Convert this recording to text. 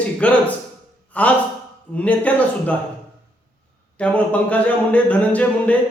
गरज आज नेत्यांना सुद्धा आहे. त्यामुळे पंकजा मुंडे, धनंजय मुंडे.